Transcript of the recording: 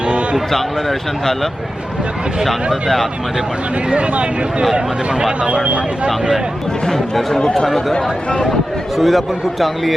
हो, खूप चांगलं दर्शन झालं. खूप शांतता आहे आतमध्ये पण वातावरण पण खूप चांगलं आहे. दर्शन खूप छान होतं, सुविधा पण खूप चांगली आहे.